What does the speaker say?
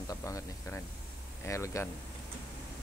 Mantap banget nih, keren, elegan.